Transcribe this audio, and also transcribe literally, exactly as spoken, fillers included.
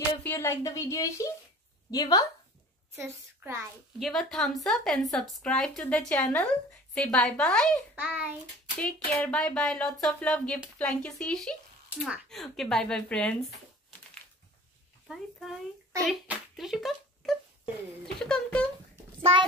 If you like the video, Ishi, give a subscribe. Give a thumbs up and subscribe to the channel. Say bye bye. Bye. Take care. Bye bye. Lots of love. Give flying kiss, Ishi. Mwah. Okay, bye bye, friends. Bye bye. Bye. Trishu, come, come. Trishu, come, come. Bye.